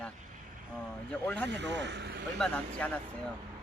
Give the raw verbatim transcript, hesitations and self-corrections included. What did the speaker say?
어, 이제 올 한 해도 얼마 남지 않았어요.